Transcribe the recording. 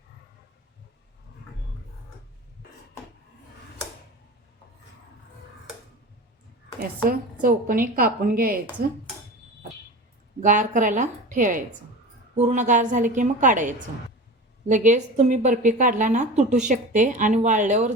असं चौकोनी कापून घ्यायचं, गार करायला ठेवायचं. पूर्ण गार झाले की मग काढायचं. लगेच तुम्ही बर्फी काढला ना तुटू शकते आणि वाळल्यावर.